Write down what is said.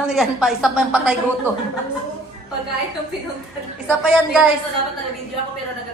Yan pa, isa pa yung patay gutom. Pagkain ng pinunta. Isa pa yan, guys. Dapat nag-video ako pero.